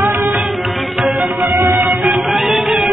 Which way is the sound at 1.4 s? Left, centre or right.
Right.